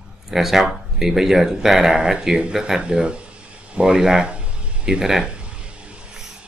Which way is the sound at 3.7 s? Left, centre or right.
Centre.